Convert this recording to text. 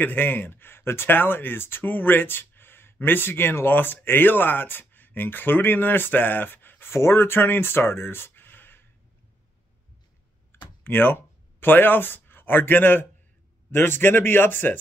Hand. The talent is too rich. Michigan lost a lot, including their staff, 4 returning starters. You know, playoffs are there's gonna be upsets.